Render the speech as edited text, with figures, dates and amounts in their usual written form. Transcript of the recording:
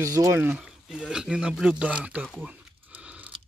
Визуально я их не наблюдаю так вот.